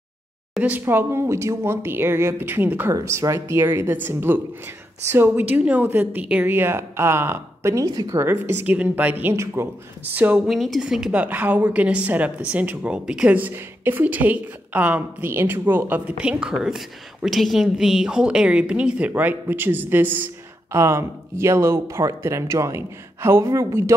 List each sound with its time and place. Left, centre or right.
0.7 s speech: right
2.3 s a woman's voice: right
7.7 s speech: right
8.2 s a woman's voice: right
8.6 s a woman's voice: right
10.4 s a woman's voice: centre
11.1 s a woman's voice: right
13.4 s a woman's voice: right
16.2 s a woman's voice: centre; by 20.2 s right
20.7 s speech: right